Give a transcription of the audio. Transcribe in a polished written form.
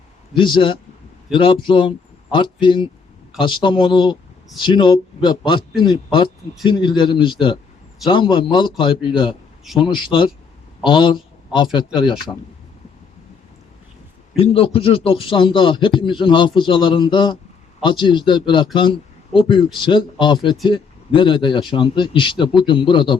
Rize, Trabzon, Artvin, Kastamonu, Sinop ve Bartın illerimizde can ve mal kaybıyla sonuçlar ağır afetler yaşandı. 1990'da hepimizin hafızalarında acı izler bırakan o büyük sel afeti nerede yaşandı? İşte bugün burada.